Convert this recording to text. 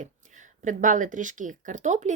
Придбали трішки картоплі.